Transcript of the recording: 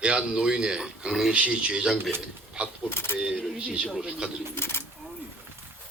대한노인회 강릉시 지회장배 팍골프 대회를 진심으로 축하드립니다.